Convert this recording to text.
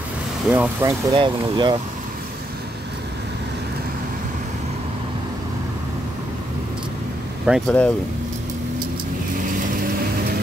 We on Frankfort Avenue, y'all. Frankfort Avenue.